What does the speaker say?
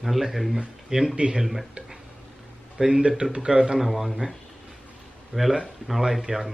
நல்ல helmet, empty helmet. இப்போ இந்த ட்ரிப்புக்காக தான் நான் வாங்கினேன். விலை 4600.